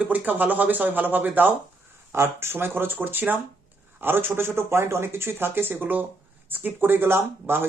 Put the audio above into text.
পরীক্ষা ভালো হবে, সবাই ভালোভাবে দাও। আর সময় খরচ করছি না। আরও ছোট ছোট পয়েন্ট অনেক কিছুই থাকে, সেগুলো স্কিপ করে গেলাম বা।